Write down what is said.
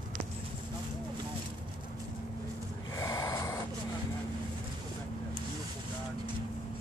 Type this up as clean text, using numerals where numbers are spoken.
Now, for a moment, let's put on our imagination. Let's go back to that beautiful garden.